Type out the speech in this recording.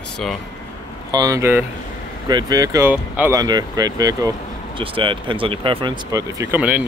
So Highlander, great vehicle. Outlander, great vehicle. Just depends on your preference, but if you're coming in,